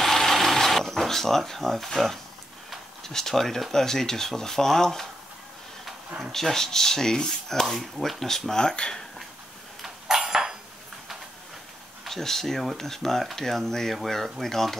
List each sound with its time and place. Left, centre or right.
0.0 s sewing machine: centre
3.0 s speech: centre
6.3 s speech: centre
7.6 s speech: centre
9.8 s a sound: centre
12.1 s speech: centre